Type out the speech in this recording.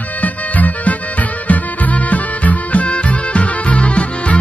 (no speech)